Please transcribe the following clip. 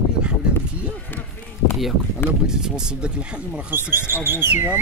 الحولي عندك كياكل. كياكل. الا بغيتي توصل داك الحجم راه خاصك ت avancer.